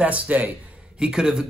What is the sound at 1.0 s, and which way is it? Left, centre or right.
Speech, centre.